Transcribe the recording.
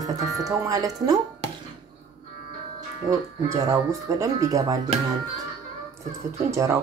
ፈተፍተው ማለት ነው። እንጀራው ውስጥ በደንብ ይገባልኛል ፍትፍቱ እንጀራው።